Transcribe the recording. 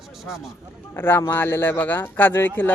रामा आलेला आहे बघा. काजळी खिल्लार.